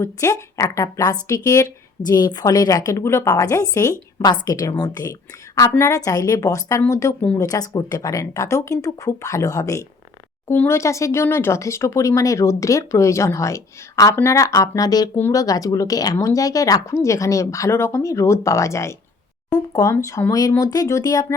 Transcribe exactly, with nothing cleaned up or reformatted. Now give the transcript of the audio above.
হচ্ছে একটা প্লাস্টিকের যে ফলের র্যাকেটগুলো পাওয়া যায় সেই বাস্কেটের মধ্যে। আপনারা চাইলে বস্তার মধ্যেও কুমড়ো চাষ করতে পারেন, তাতেও কিন্তু খুব ভালো হবে। কুমড়ো চাষের জন্য যথেষ্ট পরিমাণে রৌদ্রের প্রয়োজন হয়। আপনারা আপনাদের কুমড়ো গাছগুলোকে এমন জায়গায় রাখুন যেখানে ভালো রকমের রোদ পাওয়া যায়। খুব কম সময়ের মধ্যে যদি আপনারা